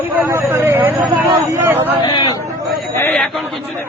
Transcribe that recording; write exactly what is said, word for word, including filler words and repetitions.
এই এখন কিছু।